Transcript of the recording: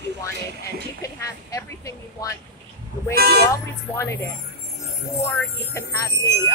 You wanted, and you can have everything you want the way you always wanted it, or you can have me.